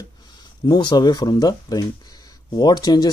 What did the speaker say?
Moves away from the ring. What changes?